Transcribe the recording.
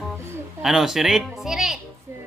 Ano, sirit? Sirit.